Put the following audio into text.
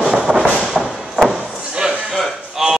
Good, good.